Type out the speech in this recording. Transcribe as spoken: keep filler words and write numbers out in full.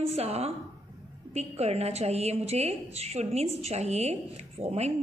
सा पिक करना चाहिए मुझे, should means चाहिए, फॉर my.